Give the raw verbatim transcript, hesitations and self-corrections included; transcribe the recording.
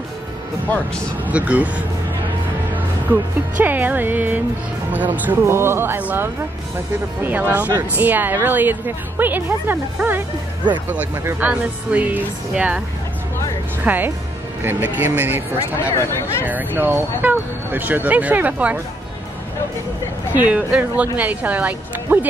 The parks. The Goof. Goofy Challenge. Oh my god, I'm so cool. Bummed. I love my favorite part the yellow. Shirts. Yeah, it really is. Wait, it has it on the front. Right, but like my favorite part on the sleeves. Yeah. Okay. Okay, Mickey and Minnie, first time ever, I think, sharing. No. No. They've shared the They've shared before. before. Cute. They're just looking at each other like, we did.